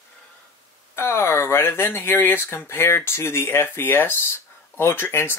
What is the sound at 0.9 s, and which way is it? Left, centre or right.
Speech, left.